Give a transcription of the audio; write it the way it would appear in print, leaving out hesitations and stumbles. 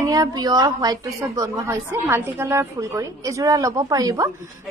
ধুনীয়া পিয়ৰ হোৱাইট টচত বনোৱা হৈছে, মাল্টি কালাৰ ফুল কৰি। এইযোৰা ল'ব পাৰিব।